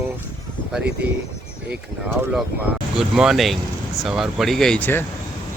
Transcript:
ફરીથી એક નવા વ્લોગમાં. ગુડ મોર્નિંગ, સવાર પડી ગઈ છે.